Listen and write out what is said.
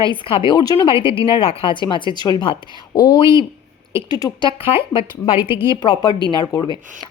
Rice খাবে, ওর জন্য বাড়িতে ডিনার রাখা আছে, মাছের ঝোল ভাত। ওই একটু টুকটাক খায়, বাট বাড়িতে গিয়ে প্রপার ডিনার করবে।